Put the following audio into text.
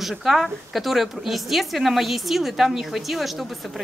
Мужика, которое, естественно, моей силы там не хватило, чтобы сопротивляться.